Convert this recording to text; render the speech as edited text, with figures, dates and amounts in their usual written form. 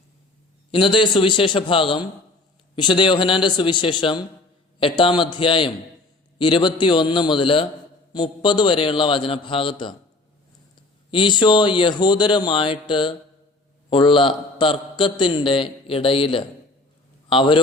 ഇന്നത്തെ സുവിശേഷ ഭാഗം വിശുദ്ധ യോഹന്നാന്റെ സുവിശേഷം 8-ാം അധ്യായം 21 മുതൽ 30 വരെയുള്ള വചനഭാഗത്ത് ഈശോ യഹൂദരുമായിട്ട് ഉള്ള തർക്കത്തിന്റെ ഇടയിൽ.